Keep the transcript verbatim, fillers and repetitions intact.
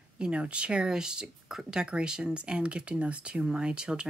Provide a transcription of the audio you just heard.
you know, cherished decorations and gifting those to my children.